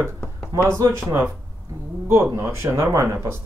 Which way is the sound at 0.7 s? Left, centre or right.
Right.